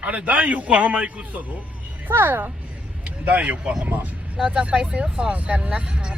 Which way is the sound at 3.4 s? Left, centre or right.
Right.